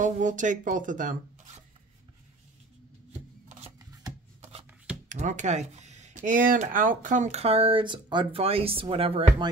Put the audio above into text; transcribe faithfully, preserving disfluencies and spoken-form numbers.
We'll take both of them. Okay. And outcome cards, advice, whatever it might